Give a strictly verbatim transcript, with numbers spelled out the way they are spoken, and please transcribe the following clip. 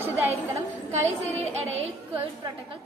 സുരക്ഷിതരായിരിക്കണം. കളി ചിരി ഇടയിൽ കോവിഡ് പ്രോട്ടോകോൾ.